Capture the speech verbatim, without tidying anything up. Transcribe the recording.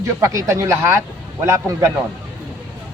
Pakita nyo lahat, wala pong ganon.